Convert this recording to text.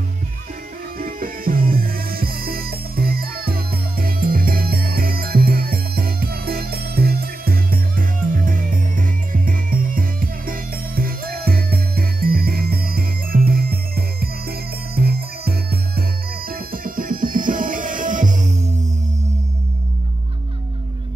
(no speech)